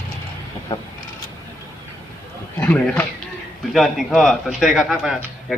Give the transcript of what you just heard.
นะครับ เลยครับสุดยอดจริงก็สนใจก็ทักมาอยาก